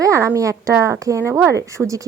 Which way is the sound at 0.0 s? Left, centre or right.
Right.